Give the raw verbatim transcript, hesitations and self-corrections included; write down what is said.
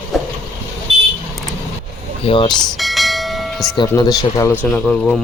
Viewers, আজকে আপনাদের সাথে আলোচনা করব।